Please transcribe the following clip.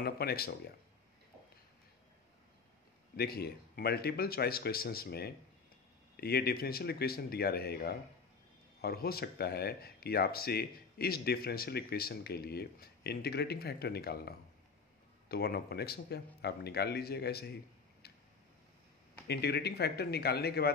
One upon x हो गया। देखिए, multiple choice questions में ये डिफरेंशियल इक्वेशन दिया रहेगा और हो सकता है कि आपसे इस डिफरेंशियल इक्वेशन के लिए इंटीग्रेटिंग फैक्टर निकालना हो, तो 1 अपॉन एक्स हो गया, आप निकाल लीजिएगा ऐसे ही। इंटीग्रेटिंग फैक्टर निकालने के बाद।